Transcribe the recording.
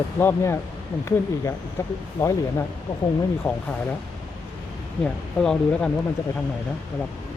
รอบเนี้ยมันขึ้นอีกอ่ะอีกสัก100เหรียญอ่ะก็คงไม่มีของขายแล้ว เนี่ยก็ลองดูแล้วกันว่ามันจะไปทางไหนนะสำหรับ